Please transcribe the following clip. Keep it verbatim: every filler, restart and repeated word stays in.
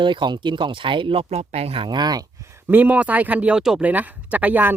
เลยของกินของใช้รอบๆแปลงหาง่าย มีมอไซค์คันเดียวจบเลยนะ จักรยาน